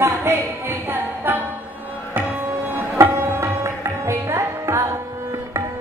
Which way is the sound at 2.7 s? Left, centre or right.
Right.